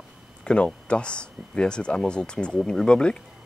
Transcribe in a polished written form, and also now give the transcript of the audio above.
Genau, das wäre es jetzt einmal so zum groben Überblick.